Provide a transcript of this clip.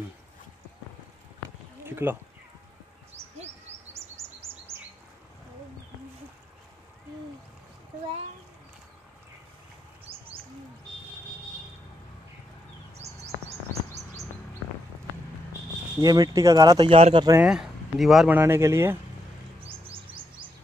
निकलो। ये मिट्टी का गारा तैयार कर रहे हैं दीवार बनाने के लिए।